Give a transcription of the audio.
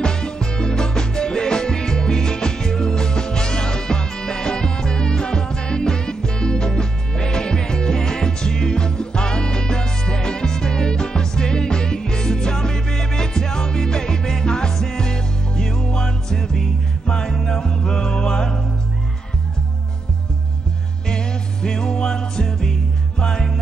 Let me be your lover man. Baby, can't you understand? So tell me, baby, tell me, baby, I said if you want to be my number one. If you want to be my